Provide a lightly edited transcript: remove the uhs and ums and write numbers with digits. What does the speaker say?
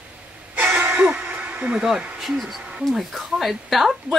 Oh my god, Jesus. Oh my god, that was